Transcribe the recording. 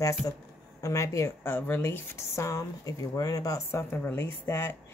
It might be a relief to some. If you're worrying about something, release that.